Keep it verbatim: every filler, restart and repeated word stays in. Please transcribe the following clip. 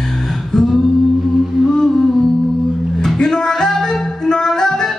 Ooh, you know I love it, you know I love it.